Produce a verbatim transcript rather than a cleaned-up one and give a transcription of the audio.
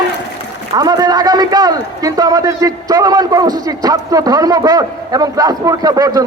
আমাদের আগামীকাল কিন্তু আমাদের যে চলমান কর্মসূচি, ছাত্র ধর্মঘট এবং ক্লাস পরীক্ষা বর্জন।